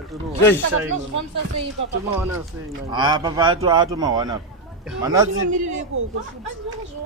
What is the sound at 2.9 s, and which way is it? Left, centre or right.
A man's voice, centre.